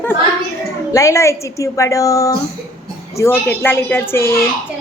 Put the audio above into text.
લઈ લો, એક ચિઠ્ઠી ઉપાડો. જુઓ કેટલા લીટર છે.